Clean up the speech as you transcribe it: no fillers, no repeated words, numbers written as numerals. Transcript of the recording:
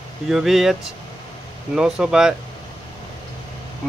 UVH 900 bye.